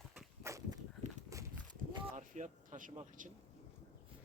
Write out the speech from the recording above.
Harfiyat taşımak için.